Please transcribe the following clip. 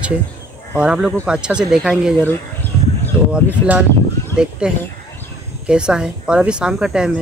और आप लोगों को अच्छा से दिखाएंगे ज़रूर। तो अभी फ़िलहाल देखते हैं कैसा है। और अभी शाम का टाइम है।